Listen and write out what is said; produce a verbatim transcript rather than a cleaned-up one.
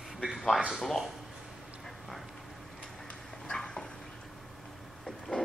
The compliance with the law. All right.